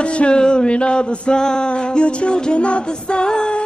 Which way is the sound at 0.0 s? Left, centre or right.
Left.